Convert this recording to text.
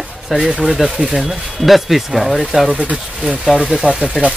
Sir ये पूरे 10 piece है इसमें। 10 पीस का। और ये 4 रुपये कुछ, 4 रुपये 7 पैसे का।